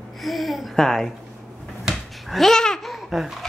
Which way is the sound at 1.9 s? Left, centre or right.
Centre.